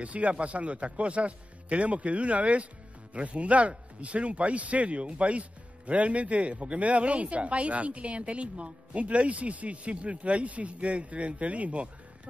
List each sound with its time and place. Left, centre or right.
0.0 s a man's voice: right